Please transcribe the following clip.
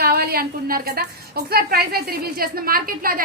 కావాలి అనుకుంటున్నారు కదా, ఒకసారి ప్రైస్ అయితే రివీల్ చేస్తుంది. మార్కెట్ లో అది.